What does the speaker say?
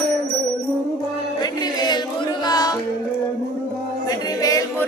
Vetrivel Muruga, Vetrivel.